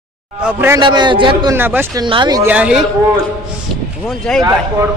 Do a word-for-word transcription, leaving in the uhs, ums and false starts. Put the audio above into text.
તો ફ્રેન્ડ, અમે જેતપુરના બસ સ્ટેન્ડમાં આવી ગયા છીએ. હું જયભાઈ.